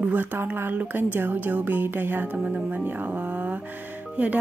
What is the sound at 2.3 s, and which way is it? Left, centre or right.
Speech, centre.